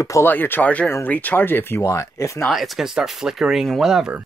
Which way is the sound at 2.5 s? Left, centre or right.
Centre.